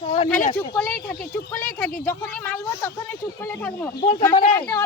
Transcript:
খালি চুপ করলেই থাকি, চুপ করলেই থাকি, যখনই মারবো তখনই চুপ করলে থাকবো। বলতে পারে।